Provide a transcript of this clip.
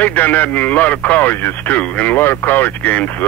They've done that in a lot of colleges, too, in a lot of college games.